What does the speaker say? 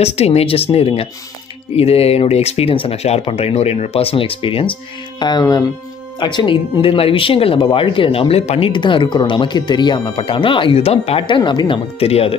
Just இமேஜஸ்னு இருங்க. இது என்னுடைய எக்ஸ்பீரியன்ஸை நான் ஷேர் பண்ணுறேன், இன்னொரு என்னோடய personal experience. Actually இந்த மாதிரி விஷயங்கள் நம்ம வாழ்க்கையில் நம்மளே பண்ணிட்டு தான் இருக்கிறோம், நமக்கே தெரியாமல். பட் ஆனால் இதுதான் பேட்டர்ன் அப்படின்னு நமக்கு தெரியாது.